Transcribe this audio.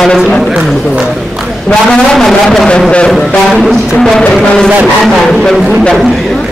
Ramaiah Malla Professor, Gandhi Institute of Technology and Management, Deepan.